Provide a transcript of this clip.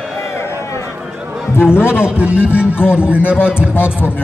The word of the living God will never depart from.